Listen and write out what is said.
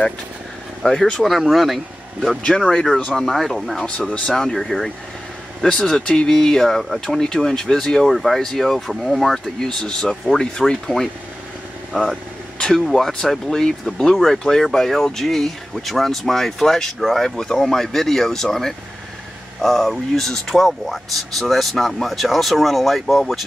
Here's what I'm running. The generator is on idle now, so the sound you're hearing. This is a TV, a 22-inch Vizio or Vizio from Walmart that uses 43.2 watts, I believe. The Blu-ray player by LG, which runs my flash drive with all my videos on it, uses 12 watts, so that's not much. I also run a light bulb, which